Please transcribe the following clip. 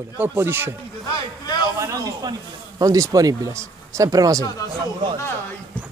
Colpo di scena. Non disponibile. Sempre Masello.